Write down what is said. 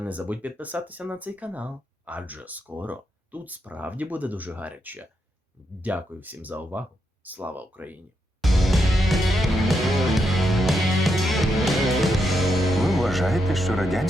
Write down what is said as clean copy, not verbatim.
Не забудь підписатися на цей канал, адже скоро тут справді буде дуже гаряче. Дякую всім за увагу. Слава Україні! Ви вважаєте, що радянська